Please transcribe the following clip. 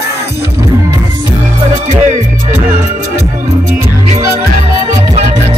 ¿Para qué? Y cantemos más fuerte.